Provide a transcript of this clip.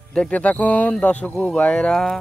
দেখতে থাকুন দর্শক ভাইয়েরা।